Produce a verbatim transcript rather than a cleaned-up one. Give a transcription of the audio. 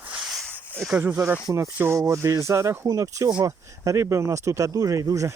Кажу, за рахунок цього води. За рахунок цього риби у нас тут дуже і дуже.